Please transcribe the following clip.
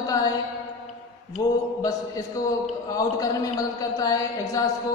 होता है वो बस इसको आउट करने में मदद करता है एग्जॉस्ट को।